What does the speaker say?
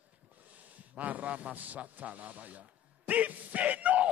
Maramasata labaya. Divino.